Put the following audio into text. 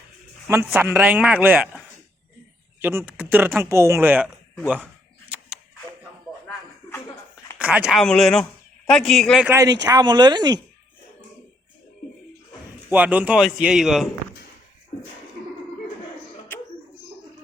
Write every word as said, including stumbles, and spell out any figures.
มันสั่นแรงมากเลยอะ จนกระเตือนทั้งโปงเลยอะหัว ขาชาหมดเลยเนาะถ้าขี่ไกลๆนี่ชาหมดเลยนะนี่ ว่าโดนท่อเสียอีกเหรอ